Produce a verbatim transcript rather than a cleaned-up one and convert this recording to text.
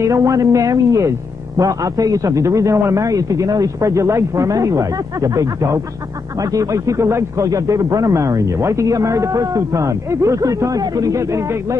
They don't want to marry you. Well, I'll tell you something. The reason they don't want to marry you is because you know they spread your legs for them anyway. You big dopes. Why can't you, why you keep your legs closed? You have David Brenner marrying you. Why do you think he got married the first two times? If he First two times he couldn't get any get laid.